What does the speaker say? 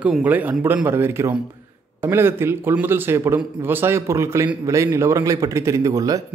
உங்களை அன்புடன் வரவேற்கிறோம். தமிழகத்தில் கொள்முதல் செய்யப்படும் விவசாய பொருட்களின் விலை நிலவரங்களை பற்றி தெரிந்து கொள்ள.